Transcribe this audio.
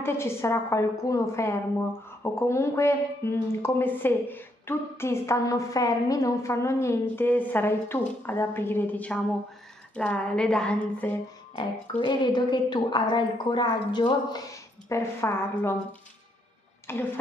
Ci sarà qualcuno fermo o comunque come se tutti stanno fermi, non fanno niente, sarai tu ad aprire, diciamo, le danze, ecco, e vedo che tu avrai il coraggio per farlo e lo